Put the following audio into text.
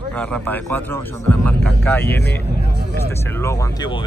Una rampa de 4, son de la marca K&N. Este es el logo antiguo.